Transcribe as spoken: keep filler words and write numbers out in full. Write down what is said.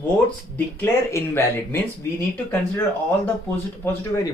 Votes declare invalid means we need to consider all the posit- positive variables.